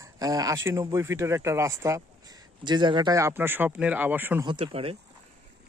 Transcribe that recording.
80-90 ফিটের একটা রাস্তা, যে জায়গাটায় আপনার স্বপ্নের আবাসন হতে পারে।